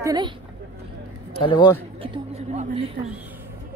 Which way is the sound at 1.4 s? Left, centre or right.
Centre.